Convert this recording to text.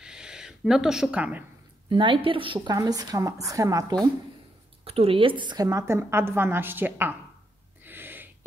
No to szukamy. Najpierw szukamy schematu, który jest schematem A12A.